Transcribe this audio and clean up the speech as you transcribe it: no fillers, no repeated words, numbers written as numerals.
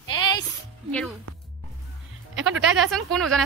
এই গেৰু। এখন দুটাই যাচোন, কোন ওজন।